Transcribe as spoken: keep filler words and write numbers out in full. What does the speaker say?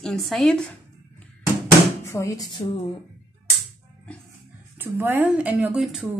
Inside for it to to boil, and you're going to.